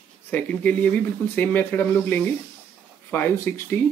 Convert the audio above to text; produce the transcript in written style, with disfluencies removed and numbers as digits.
Second के लिए भी बिल्कुल सेम मेथड हम लोग लेंगे। 560।